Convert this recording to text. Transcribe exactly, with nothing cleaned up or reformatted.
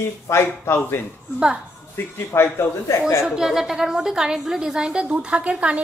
Five thousand. বাহ, sixty five thousand. পঁয়ষট্টি হাজার টাকার মধ্যে কানের দুলের ডিজাইনটা দু থাকের কানের।